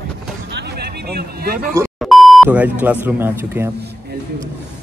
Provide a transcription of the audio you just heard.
तो guys classroom में आ चुके हैं आप।